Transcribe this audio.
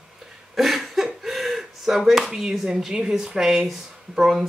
So I'm going to be using Juvia's Place Bronze.